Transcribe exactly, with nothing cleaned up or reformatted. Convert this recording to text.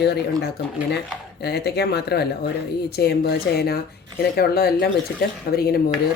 കറി ഉണ്ടാക്കും. ഇങ്ങനെ ഏത്തയ്ക്ക മാത്രമല്ല, ഓരോ ഈ ചേമ്പ്, ചേന ഇങ്ങനെയൊക്കെ ഉള്ളതെല്ലാം വെച്ചിട്ട് അവരിങ്ങനെ മോര്.